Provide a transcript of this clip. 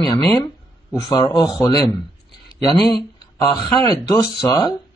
یمیم و פרעה חולם. یعنی آخر 2 سال.